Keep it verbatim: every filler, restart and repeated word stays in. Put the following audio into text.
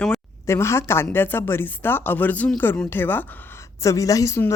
तेव्हा हा कांद्याचा बरिस्ता आवर्जून करून ठेवा, चवीलाही सुंदर.